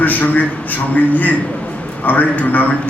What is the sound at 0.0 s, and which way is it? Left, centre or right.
A man's voice, left.